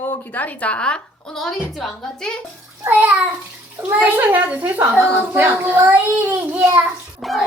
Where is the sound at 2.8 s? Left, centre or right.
Right.